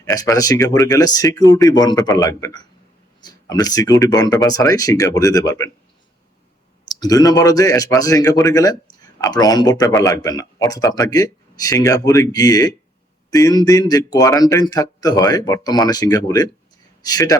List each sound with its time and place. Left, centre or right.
0.0 s speech: centre
6.8 s a man's voice: centre